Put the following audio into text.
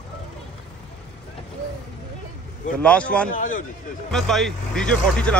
The last one. Ahmad भाई DJ 40 चला।